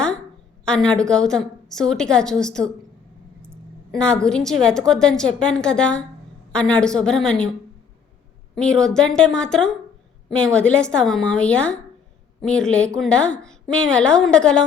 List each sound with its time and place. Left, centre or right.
0.6 s a woman's voice: centre
8.5 s a woman's voice: centre